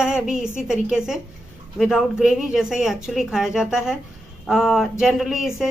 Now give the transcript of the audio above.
है अभी इसी तरीके से विदाउट ग्रेवी जैसा ही एक्चुअली खाया जाता है। जनरली इसे।